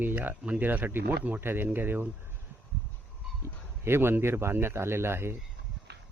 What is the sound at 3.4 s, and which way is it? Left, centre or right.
Speech, right.